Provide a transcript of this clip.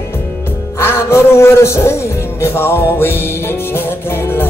I but what a shame if always share Cadillac.